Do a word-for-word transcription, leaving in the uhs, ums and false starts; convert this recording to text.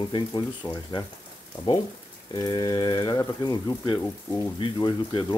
Não tem condições, né? Tá bom? É, galera, pra quem não viu o, o, o vídeo hoje do Pedrão,